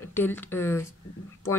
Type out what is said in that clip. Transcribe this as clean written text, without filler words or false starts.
Till